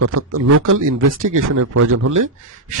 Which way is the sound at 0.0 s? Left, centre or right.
Right.